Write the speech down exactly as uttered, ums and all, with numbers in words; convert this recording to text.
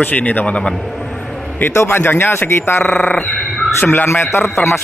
Ini teman-teman. Itu panjangnya sekitar sembilan meter termasuk.